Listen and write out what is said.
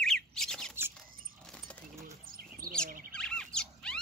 Segura. Segura ela.